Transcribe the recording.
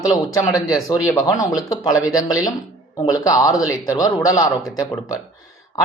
உச்சமடைஞ்ச சூரிய பகவான் உங்களுக்கு பல விதங்களிலும் உங்களுக்கு ஆறுதலை தருவார், உடல் ஆரோக்கியத்தை கொடுப்பார்.